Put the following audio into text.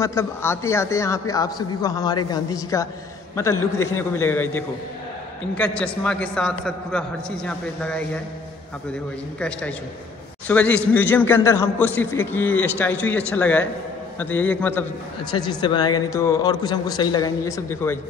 मतलब आते आते यहाँ पे आप सभी को हमारे गांधी जी का मतलब लुक देखने को मिलेगा गाइस। देखो इनका चश्मा के साथ साथ पूरा हर चीज़ यहाँ पे लगाया गया है। आप लोग देखो गाइस इनका statue. So guys इस म्यूजियम के अंदर हमको सिर्फ एक ही स्टैचू ही अच्छा लगा है, मतलब यही एक मतलब अच्छा चीज़ से बनाया गया, नहीं तो और कुछ हमको सही लगा नहीं। ये सब देखो भाई।